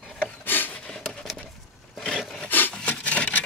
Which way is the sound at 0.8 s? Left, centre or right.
Centre.